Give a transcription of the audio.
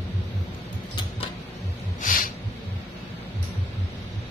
(no speech)